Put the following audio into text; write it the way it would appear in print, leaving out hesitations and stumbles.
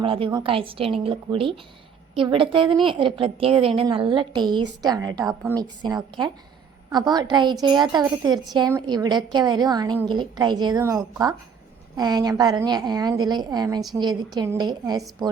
നമ്മളധികം കഴിച്ചിട്ടുണ്ടെങ്കിൽ കൂടി ഇവിടുത്തേതിന് ഒരു പ്രത്യേകതയുണ്ട്, നല്ല ടേസ്റ്റാണ് കേട്ടോ അപ്പം മിക്സിനൊക്കെ. അപ്പോൾ ട്രൈ ചെയ്യാത്തവർ തീർച്ചയായും ഇവിടെയൊക്കെ വരുവാണെങ്കിൽ ട്രൈ ചെയ്ത് നോക്കുക. ഞാൻ ഇതിൽ മെൻഷൻ ചെയ്തിട്ടുണ്ട്.